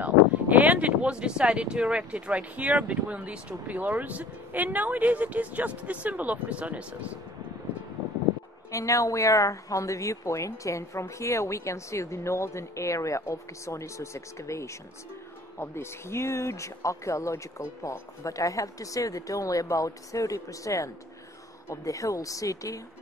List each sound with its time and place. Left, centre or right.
0.0 s speech: right
8.7 s a woman's voice: left